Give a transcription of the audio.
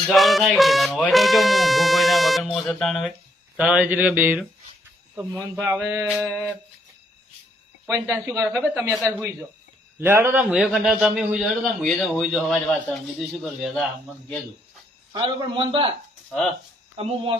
જવાનું થાય કે તને હોય તો જો હું ઊંઘું કોઈના વગર મોં જતા હવે તારે એટલે કે બેહી. તો મોહનભા હવે પણ ત્યાં શું કરે ખબર? તમે અત્યારે હુઈ જાઓ. લેડો તમે મુએ કંટાળ, તમે હુઈ જાઓ. હેડો તમે મુએ તમે હુઈ જાઓ. હવારે વાત તમે બીજું શું કરું? વહેલા મને કહેજો. હારું, પણ મોહનભા. હા. અમુક.